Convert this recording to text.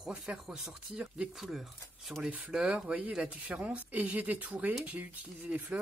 Refaire ressortir les couleurs. Sur les fleurs, vous voyez la différence. Et j'ai détouré, j'ai utilisé les fleurs.